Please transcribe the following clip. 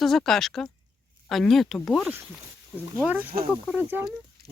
То за кашка? А ні, то борошно. Борошно кукурудзяне?